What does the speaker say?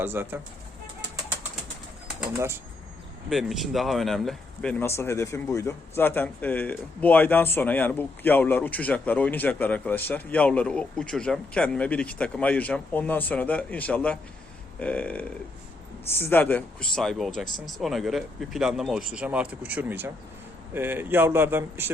Zaten. Onlar benim için daha önemli. Benim asıl hedefim buydu. Zaten bu aydan sonra yani bu yavrular uçacaklar, oynayacaklar arkadaşlar. Yavruları uçuracağım. Kendime bir iki takım ayıracağım. Ondan sonra da inşallah sizler de kuş sahibi olacaksınız. Ona göre bir planlama oluşturacağım. Artık uçurmayacağım. Yavrulardan işte.